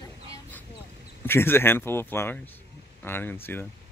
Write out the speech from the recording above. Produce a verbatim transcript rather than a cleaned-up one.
She has a handful of flowers? I don't even see that.